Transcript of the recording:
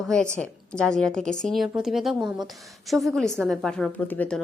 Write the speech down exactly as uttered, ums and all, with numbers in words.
হয়েছে। জাজিরা থেকে সিনিয়র প্রতিবেদক মোহাম্মদ শফিকুল ইসলামের পাঠানো প্রতিবেদন।